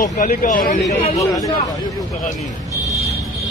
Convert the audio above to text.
Kalika.